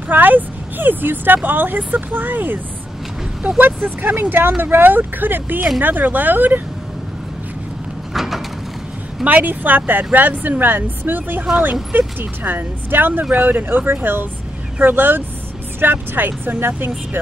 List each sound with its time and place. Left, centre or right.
0.1 s speech: right
8.1 s sliding door: centre
9.2 s speech: right